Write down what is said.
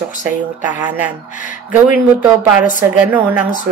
Sa iyong tahanan. Gawin mo to para sa ganun ang